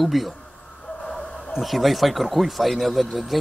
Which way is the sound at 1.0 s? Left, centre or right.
Centre.